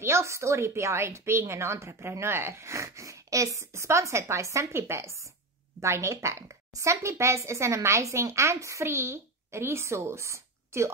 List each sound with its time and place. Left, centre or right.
0.0 s a woman's voice: right